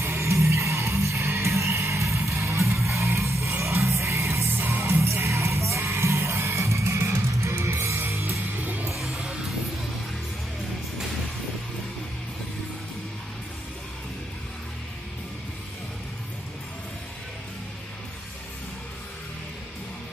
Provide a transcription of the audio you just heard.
(no speech)